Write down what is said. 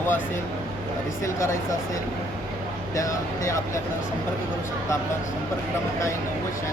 हवं असेल, रिसेल करायचं असेल, ते आपल्याकडं संपर्क करू शकता. आपला संपर्क क्रमांक आहे 90.